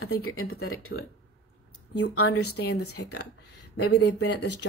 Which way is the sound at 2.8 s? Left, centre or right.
Left.